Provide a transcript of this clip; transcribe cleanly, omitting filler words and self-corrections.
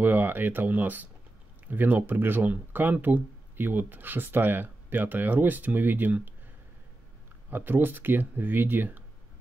ВА — это у нас венок приближен к канту. И вот шестая, пятая гроздь, мы видим отростки в виде